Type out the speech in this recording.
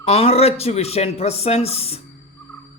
RH Vision presents.